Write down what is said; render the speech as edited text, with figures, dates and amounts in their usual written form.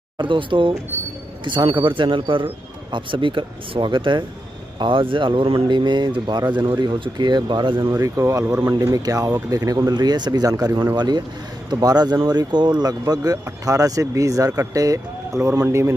दोस्तों, किसान खबर चैनल पर आप सभी का स्वागत है। आज अलवर मंडी में जो 12 जनवरी हो चुकी है, 12 जनवरी को अलवर मंडी में क्या आवक देखने को मिल रही है, सभी जानकारी होने वाली है। तो 12 जनवरी को लगभग 18 से 20 हज़ार कट्टे अलवर मंडी में।